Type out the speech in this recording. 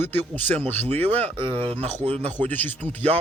Усе можливе, знаходячись тут. Я